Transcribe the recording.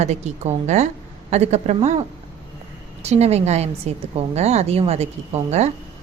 வதக்கிக்கோங்க. அதுக்கப்புறமா சின்ன வெங்காயம் சேர்த்துக்கோங்க, அதையும் வதக்கிக்கோங்க.